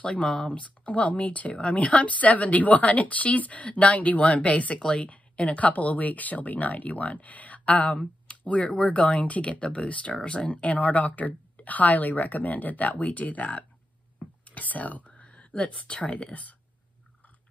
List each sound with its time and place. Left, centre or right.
0.5 s speech: left